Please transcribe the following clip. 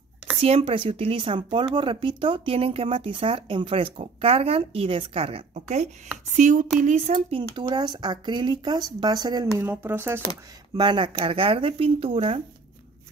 Siempre si utilizan polvo, repito, tienen que matizar en fresco. Cargan y descargan, ¿ok? Si utilizan pinturas acrílicas, va a ser el mismo proceso. Van a cargar de pintura.